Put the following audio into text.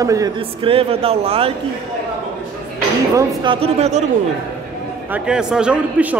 Minha gente, inscreva, dá o like e vamos ficar tudo bem todo mundo. Aqui é só jogo de pichola.